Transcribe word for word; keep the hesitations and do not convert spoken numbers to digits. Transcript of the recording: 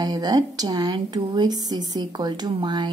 അതായത് tan two x is equal to.